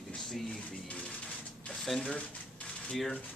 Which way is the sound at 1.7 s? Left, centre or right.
Centre.